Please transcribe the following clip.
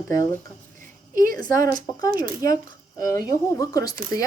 Метелика. І зараз покажу, як його використати.